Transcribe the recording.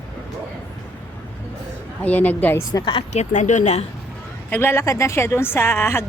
Ayan na guys, nakaakyat na doon ah. Naglalakad na siya doon sa.